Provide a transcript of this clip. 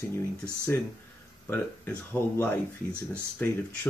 Continuing to sin, but his whole life he's in a state of tshuva.